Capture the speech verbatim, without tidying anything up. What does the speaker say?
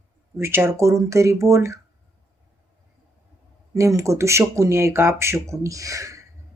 विचार करून तरी बोल. नेमकं तू शकुनी आहे का अपशकुनी?